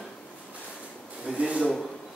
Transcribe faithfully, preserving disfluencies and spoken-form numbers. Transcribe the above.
Vedendo.